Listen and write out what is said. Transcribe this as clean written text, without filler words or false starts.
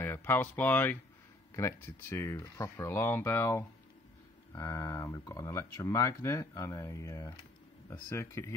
Power supply connected to a proper alarm bell. We've got an electromagnet and a circuit here.